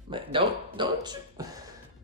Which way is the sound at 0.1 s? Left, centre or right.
Centre.